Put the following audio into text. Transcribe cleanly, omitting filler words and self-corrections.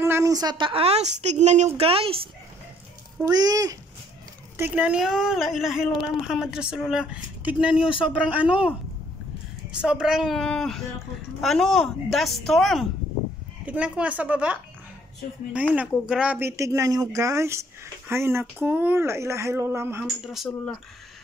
Namin sa taas. Tignan nyo, guys. Uy. Tignan nyo. La ilaha illallah Muhammad Rasulullah. Tignan nyo, sobrang ano. Sobrang ano, dust storm. Tignan ko nga sa baba. Ay naku, grabe. Tignan nyo, guys. Ay naku, la ilaha illallah Muhammad Rasulullah.